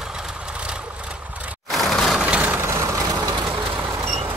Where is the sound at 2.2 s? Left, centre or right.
Right.